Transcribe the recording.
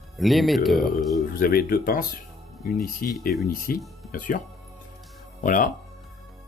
L'émetteur. Vous avez deux pinces, une ici et une ici, bien sûr. Voilà.